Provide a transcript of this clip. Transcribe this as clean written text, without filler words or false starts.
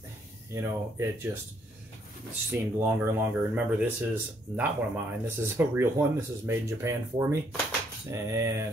You know, it just seemed longer and longer. And remember, this is not one of mine. This is a real one. This is made in Japan for me. And